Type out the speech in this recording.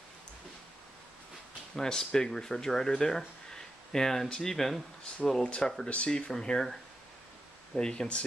Nice big refrigerator there. And even, it's a little tougher to see from here, but you can see.